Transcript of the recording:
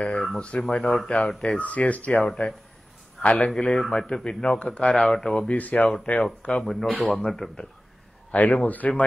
മുസ്ലിം minority ആവട്ടെ, SC ST ആവട്ടെ, അല്ലെങ്കിൽ മറ്റ് പിന്നോക്കക്കാരാവട്ടെ, OBC ആവട്ടെ, ഒക്കെ മുന്നോട്ട് വന്നിട്ടുണ്ട്. അതിൽ മുസ്ലിം